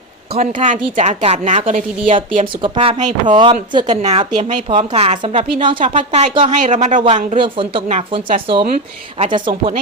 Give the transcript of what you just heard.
ค่อนข้างที่จะอากาศหนาวกันเลยทีเดียวเตรียมสุขภาพให้พร้อมเสื้อกันหนาวเตรียมให้พร้อมค่ะสำหรับพี่น้องชาวภาคใต้ก็ให้ระมัดระวังเรื่องฝนตกหนักฝนสะสม อาจจะส่งผลให้